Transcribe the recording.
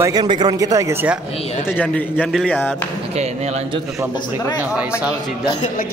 Baikkan background kita ya guys ya. Iya. Itu jangan dilihat. Oke, ini lanjut ke kelompok berikutnya, Faisal, Zidan.